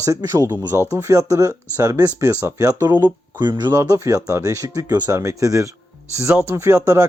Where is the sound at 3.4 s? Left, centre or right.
Right.